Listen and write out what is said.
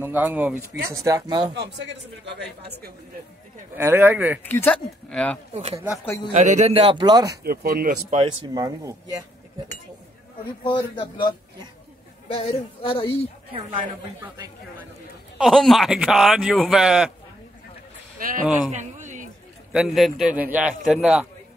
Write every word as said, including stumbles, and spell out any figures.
Nogle gange, hvor vi spiser stærk mad. Nå, men så kan det selvfølgelig godt være, at I bare skal ud i den. Det kan jeg godt. Er det rigtigt? Skal vi tage den? Ja. Okay, lad os springe ud. Er det den der blåt? Jeg prøver den der spicy mango. Ja, det kan jeg da tro. Og vi prøver den der blåt. Ja. Hvad er det? Hvad er der i? Carolina Reaper, ren Carolina Reaper. Oh my god, Juba! Hvad, hvad skal han ud i? Den, den, den, den, ja, den der.